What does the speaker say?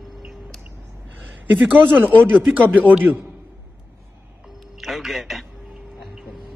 If he calls you on audio, pick up the audio. Okay.